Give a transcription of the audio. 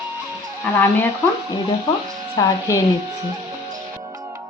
আর আমি এখন এই দেখো চা খেয়ে নিচ্ছি।